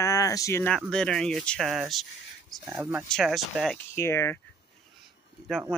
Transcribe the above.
Trash, you're not littering your trash. So I have my trash back here. You don't want